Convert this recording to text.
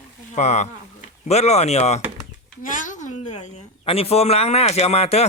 ป้า เบิดแล้วอันนี้เหรอ ยัง มันเหลืออยู่ อันนี้โฟมล้างหน้าสิเอามาเถอะ